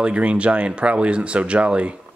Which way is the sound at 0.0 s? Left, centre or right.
Right.